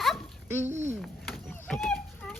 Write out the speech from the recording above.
อี